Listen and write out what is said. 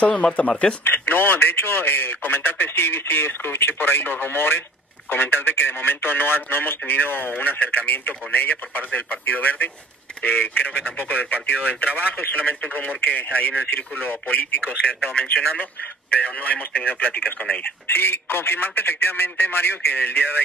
¿Estado Marta Márquez? No, de hecho, comentarte, sí escuché por ahí los rumores, comentarte que de momento no hemos tenido un acercamiento con ella por parte del Partido Verde, creo que tampoco del Partido del Trabajo, es solamente un rumor que ahí en el círculo político se ha estado mencionando, pero no hemos tenido pláticas con ella. Sí, confirmarte efectivamente, Mario, que el día de